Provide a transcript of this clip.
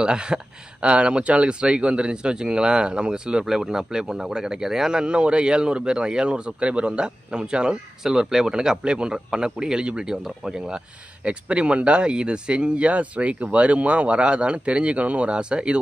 நம்ம சேனலுக்கு ஸ்ட்ரைக் வந்துருந்துச்சுன்னு வச்சுக்கோங்களேன், நமக்கு silver play button apply பண்ணால் கூட கிடைக்காது. ஏன்னா இன்னும் ஒரு 700 பேர் தான், 700 சப்ஸ்கிரைபர் வந்தால் நம்ம channel silver play பட்டனுக்கு apply பண்ணக்கூடிய எலிஜிபிலிட்டி வந்துடும். ஓகேங்களா? எக்ஸ்பெரிமெண்ட்டாக இது செஞ்சால் ஸ்ட்ரைக் வருமா வராதான்னு தெரிஞ்சுக்கணும்னு ஒரு ஆசை. இது.